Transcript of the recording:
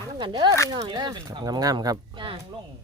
น้ำกันเด้อพี่น้องเด้อ ครับงามๆครับ จ้า ลง